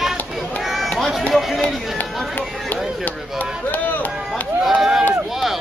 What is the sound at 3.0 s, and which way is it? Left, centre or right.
Chop, left.